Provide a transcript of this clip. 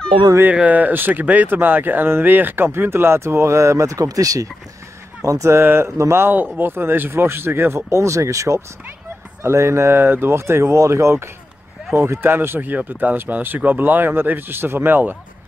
Om hem weer een stukje beter te maken en hem weer kampioen te laten worden met de competitie. Want normaal wordt er in deze vlogs natuurlijk heel veel onzin geschopt. Alleen er wordt tegenwoordig ook gewoon getennist nog hier op de tennisbaan. Dat is natuurlijk wel belangrijk om dat eventjes te vermelden.